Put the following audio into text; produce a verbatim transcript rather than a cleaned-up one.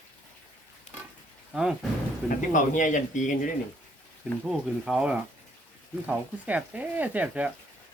เอ้าขึ้น อันที่เขาเฮียยันตีกันอยู่ด้วยนี่ ขึ้นผู้ขึ้นเขาล่ะขึ้นเขาคือแซ่บแท้แซ่บแท้